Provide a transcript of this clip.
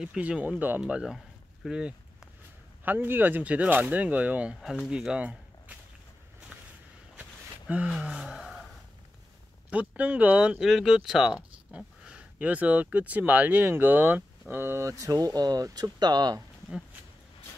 잎이 지금 온도가 안 맞아. 그래, 환기가 지금 제대로 안 되는 거예요. 환기가. 붙은 건 일교차, 여기서 끝이 말리는 건 춥다.